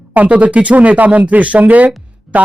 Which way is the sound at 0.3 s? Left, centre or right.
Right.